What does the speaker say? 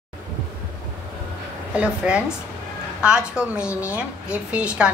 Hello friends, आज को मैंने ये फिश का।